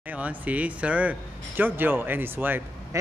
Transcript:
Ngayon, si Sir Giorgio and his wife.